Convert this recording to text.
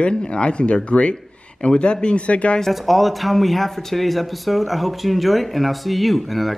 Good, and I think they're great. And with that being said, guys, that's all the time we have for today's episode. I hope you enjoyed, and I'll see you in the next.